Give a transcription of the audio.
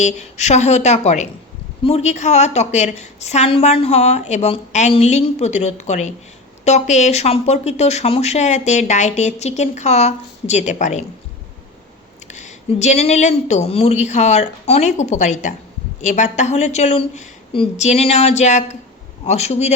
সহায়তা করে। মুরগি খাওয়া ত্বকের সানবার্ন হওয়া এবং অ্যাংলিং প্রতিরোধ করে। ত্বকে সম্পর্কিত সমস্যা এড়াতে ডায়েটে চিকেন খাওয়া যেতে পারে। জেনে নিলেন তো মুরগি খাওয়ার অনেক উপকারিতা। এবার তাহলে চলুন জেনে নেওয়া যাক অসুবিধা।